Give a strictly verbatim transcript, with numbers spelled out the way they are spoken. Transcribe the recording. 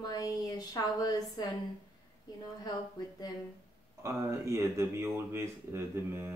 My showers and you know help with them. Uh, yeah, the, we always uh, the.